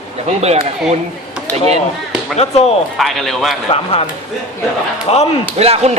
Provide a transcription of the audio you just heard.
อย่าเพิ่งเบื่อนะคุณใจเย็น แล้วโซ ตายกันเร็วมากเลย 3,000ทอม เวลาคุณ